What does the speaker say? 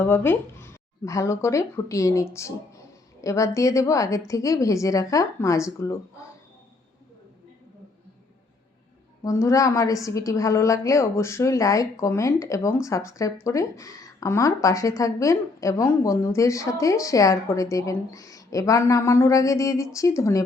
ভালোভাবে ভালো করে ফুটিয়ে নিচ্ছি। এবার দিয়ে দেব আগের থেকে ভেজে রাখা মাছগুলো। বন্ধুরা, আমার রেসিপিটি ভালো লাগলে অবশ্যই লাইক, কমেন্ট এবং সাবস্ক্রাইব করে আমার পাশে থাকবেন এবং বন্ধুদের সাথে শেয়ার করে দেবেন। এবার নামানোর আগে দিয়ে দিচ্ছি ধনে।